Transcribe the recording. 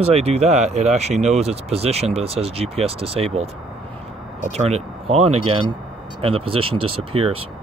As I do that, it actually knows its position, but it says GPS disabled. I'll turn it on again and the position disappears.